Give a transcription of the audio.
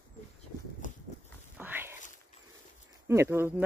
Ой. Нет,